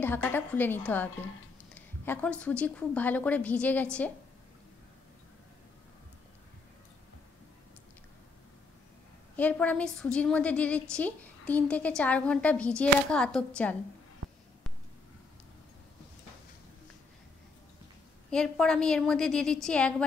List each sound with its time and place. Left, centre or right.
0.0 s a woman's voice: centre
1.7 s a sound: centre
2.4 s a woman's voice: centre
9.4 s a woman's voice: centre
18.3 s a woman's voice: centre